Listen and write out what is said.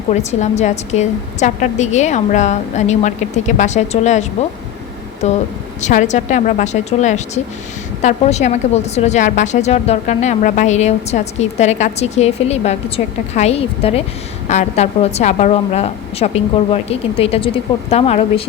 করেছিলাম যে আজকে 4টার দিকে আমরা নিউ মার্কেট থেকে বাসায় চলে আসব। তো 4:30টায় আমরা বাসায় চলে আসছি। তারপরও সে আমাকে বলতেছিল যে আর বাসায় যাওয়ার দরকার নেই, আমরা বাইরে হচ্ছে আজকে ইফতারে কাচ্চি খেয়ে ফেলি বা কিছু একটা খাই ইফতারে, আর তারপর হচ্ছে আবারও আমরা শপিং করবো আর কি। কিন্তু এটা যদি করতাম আরও বেশি।